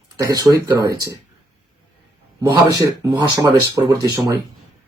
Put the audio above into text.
তাকে শহীদ করা হয়েছে। মহাসমাবেশ পরবর্তী সময়।